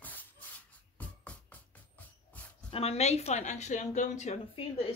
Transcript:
And I may find, actually I'm going to, I can feel that